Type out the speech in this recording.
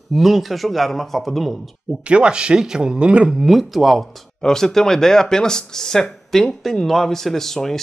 nunca jogaram uma Copa do Mundo. O que eu achei que é um número muito alto. Para você ter uma ideia, apenas 79 seleções.